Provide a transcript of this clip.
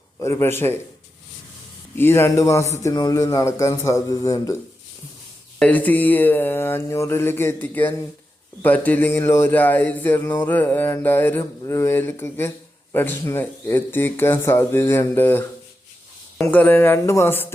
ഒരു പക്ഷേ ഈ 2 മാസത്തിനുള്ളിൽ നടക്കാൻ സാധ്യതയുണ്ട്. 1500-ലേക്ക് എത്തിക്കാൻ പറ്റിയില്ലെങ്കിൽ ഒരു 1200, 2000 രൂപയിലേക്കൊക്കെ പെൻഷൻ എത്തിക്കാൻ സാധ്യതയുണ്ട്. നമുക്കറിയാം, 2 മാസത്തെ.